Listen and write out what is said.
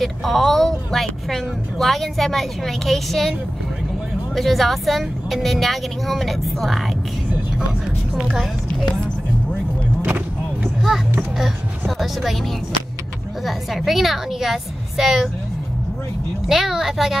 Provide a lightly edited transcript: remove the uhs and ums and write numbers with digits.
It all, like from vlogging so much from vacation, which was awesome, and then now getting home and it's like, oh my god, there's, oh, there's a bug in here. I was about to start freaking out on you guys. So now I feel like I